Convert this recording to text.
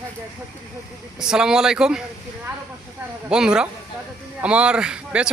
আসসালামু আলাইকুম বন্ধুরা, আমার পেছনে।